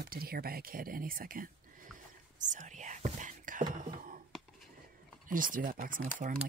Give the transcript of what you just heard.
Here by a kid any second. Zodiac Pen Co. I just threw that box on the floor. I'm like,